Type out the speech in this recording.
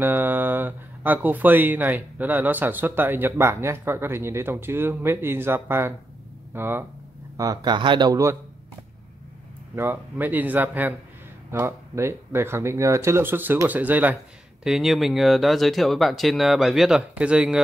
Accuphase này đó là nó sản xuất tại Nhật Bản nhé. Các bạn có thể nhìn thấy dòng chữ Made in Japan. Đó, cả hai đầu luôn. Đó, Made in Japan. Đó, đấy, để khẳng định chất lượng xuất xứ của sợi dây này. Thì như mình đã giới thiệu với bạn trên bài viết rồi, cái dây.